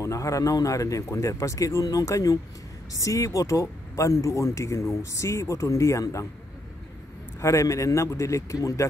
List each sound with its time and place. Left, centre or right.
0.0 s speech: left
7.3 s speech: left